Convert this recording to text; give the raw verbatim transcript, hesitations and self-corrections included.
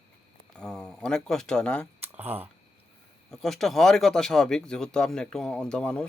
আহ, অনেক কষ্ট হয় না? হ্যাঁ। কষ্ট হওয়ারই কথা স্বাভাবিক, যেহেতু আপনি একটু অন্ধ মানুষ।